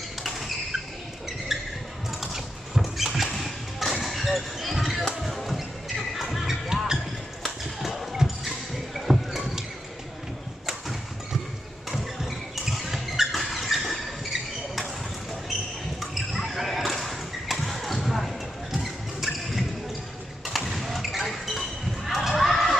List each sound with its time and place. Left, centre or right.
1.5 s basketball bounce: centre
2.0 s a sound: centre
4.0 s basketball bounce: centre
4.7 s basketball bounce: centre
5.2 s music: centre
7.8 s a sound: centre
11.9 s a sound: centre
13.4 s vehicle: centre
16.0 s basketball bounce: centre
20.7 s basketball bounce: centre